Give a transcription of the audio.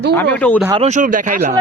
আমি ওটা উদাহরণস্বরূপ দেখাইলাম।